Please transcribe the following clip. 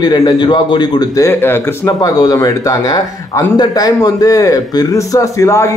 25 ரூபா கோடி கொடுத்து கிருஷ்ணப்பா கௌதம் எடுத்தாங்க. அந்த டைம் வந்து பெருசா சிலாகி.